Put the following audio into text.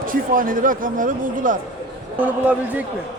Çift haneli rakamları buldular. Golü bulabilecek mi?